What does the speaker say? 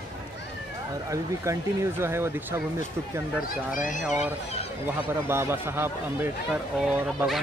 और अभी भी कंटिन्यू जो है वो दीक्षाभूमि स्तूप के अंदर जा रहे हैं और वहाँ पर बाबा साहब अम्बेडकर और भगवान।